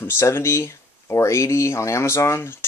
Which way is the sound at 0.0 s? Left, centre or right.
Left.